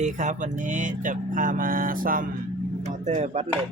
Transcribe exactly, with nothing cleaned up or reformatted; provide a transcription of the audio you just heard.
ดีครับวันนี้จะพามาซ่อมมอเตอร์ brushless.